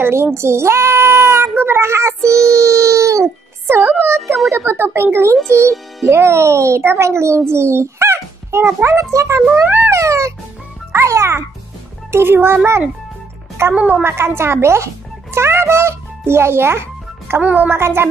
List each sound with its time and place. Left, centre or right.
0.0 s a child's voice: right
2.2 s child singing: centre
2.5 s music: right
4.0 s a child's voice: right
9.1 s a child's voice: right
9.6 s speech: right
9.8 s music: right
10.9 s a child's voice: right
15.3 s music: right
17.6 s a child's voice: right